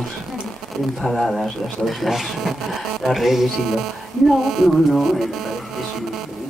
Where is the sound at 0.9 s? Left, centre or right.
Centre.